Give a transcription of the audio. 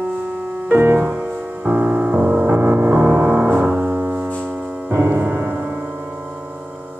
(no speech)